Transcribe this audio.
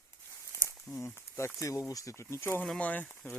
Так, в цій ловушці тут нічого немає.